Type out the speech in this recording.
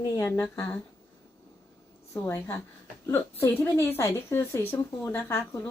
เนียนนะคะ สวยค่ะ สีที่พี่นีใส่นี่คือสีชมพูนะคะคุณ